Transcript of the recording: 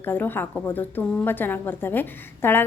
ಬೇಕಾದರೂ ಹಾಕೋಬೋದು, ತುಂಬ ಚೆನ್ನಾಗಿ ಬರ್ತವೆ. ತಳ.